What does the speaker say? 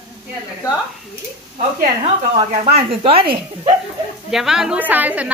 เขาเขียนเขาก็ออกจากบ้านสิตัวนี่ อย่าว่าลูกชายฉันนะ